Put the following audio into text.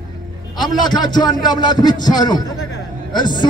አምላካችሁ አንድ አምላክ ብቻ ነው። እሱ።